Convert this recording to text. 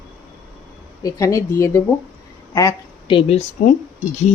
এখানে দিয়ে দেব 1 table spoon ঘি।